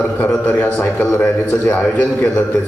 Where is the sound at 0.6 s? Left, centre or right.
Left.